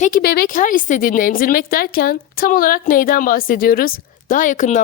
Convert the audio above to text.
Peki bebek her istediğinde emzirmek derken tam olarak neyden bahsediyoruz? Daha yakından